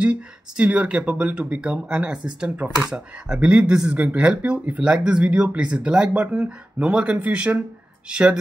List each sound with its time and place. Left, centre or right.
0.0 s speech: centre